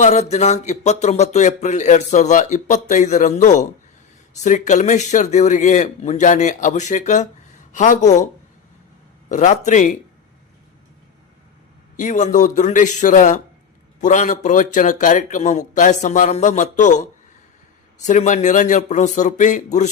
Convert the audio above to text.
ದಿನಾಂಕ 29 ಏಪ್ರಿಲ್ 2025ರಂದು ಶ್ರೀ ಕಲ್ಮೇಶ್ವರ ದೇವರಿಗೆ ಮುಂಜಾನೆ ಅಭಿಷೇಕ ಹಾಗೂ ರಾತ್ರಿ ಈ ಒಂದು ದುರುಂಡೇಶ್ವರ ಪುರಾಣ ಪ್ರವಚನ ಕಾರ್ಯಕ್ರಮ ಮುಕ್ತಾಯ ಸಮಾರಂಭ ಮತ್ತು ಶ್ರೀಮನ್ ನಿರಂಜನ ಪ್ರಣವ ಸ್ವರೂಪಿ ಗುರು.